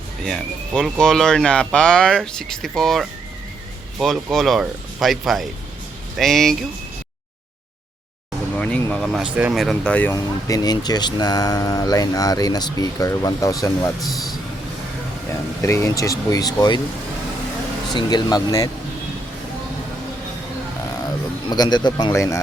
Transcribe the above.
Ayan. Full color na par 64, full color 55. Thank you. Good morning, mga master. Meron tayong 10 inches na line array na speaker, 1000 watts. Ayan, 3 inches voice coil, single magnet. Maganda to pang line.